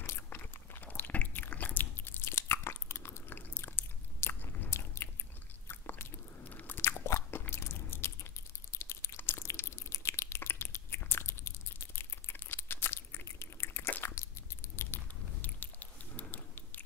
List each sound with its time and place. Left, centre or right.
0.0 s biting: left
6.7 s biting: left
8.7 s a sound: left
14.8 s biting: left